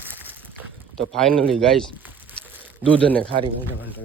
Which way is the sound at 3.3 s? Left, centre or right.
Centre.